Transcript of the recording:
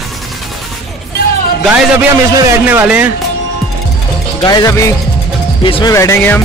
Guys अभी हम इसमें बैठने वाले हैं। गाइस अभी इसमें बैठेंगे हम।